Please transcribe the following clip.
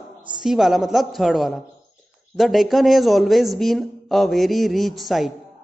सी वाला, मतलब third वाला। The Deccan has always been a very rich site.